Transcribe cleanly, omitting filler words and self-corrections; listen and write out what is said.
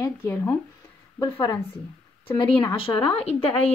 ديالهم بالفرنسية. تمرين 10. ادعى.